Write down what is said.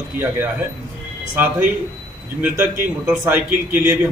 किया गया है। साथ ही मृतक की मोटरसाइकिल के लिए भी।